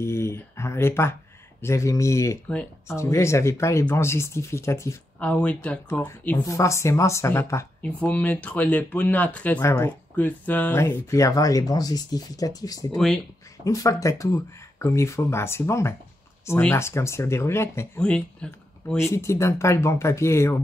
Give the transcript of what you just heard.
Elle est pas. J'avais mis, si tu veux, j'avais pas les bons justificatifs. Ah oui, d'accord. Donc forcément, ça va pas. Il faut mettre les bonnes adresses pour que ça... Ouais, et puis avoir les bons justificatifs, c'est tout. Oui. Une fois que tu as tout comme il faut, bah c'est bon, mais ça marche comme sur des roulettes. Mais oui, d'accord. Oui. Si tu donnes pas le bon papier au